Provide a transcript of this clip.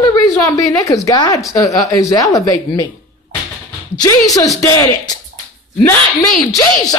Only reason I'm being there because God is elevating me. Jesus did it. Not me. Jesus.